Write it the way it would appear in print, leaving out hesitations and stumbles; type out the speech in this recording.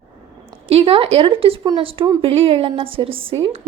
ಈಗ 2 ಟೀ ಸ್ಪೂನಷ್ಟು ಬಿಳಿ ಎಳ್ಳನ್ನು ಸೇರಿಸಿ.